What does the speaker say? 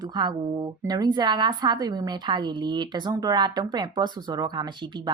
သုခကို နိရဉ္စရာက ဆက်သွယ်မိန်းမြန်းထားကေလေ့ တစုံတရာ တုံ့ပြန်ပြောဆိုစွာတော့ခါ မရှိသိပါ